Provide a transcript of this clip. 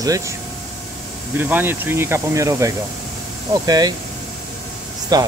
Wgrywanie czujnika pomiarowego. OK. Start.